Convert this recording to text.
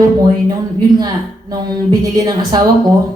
Lumoy, nung, yun nga, nung binili ng asawa ko,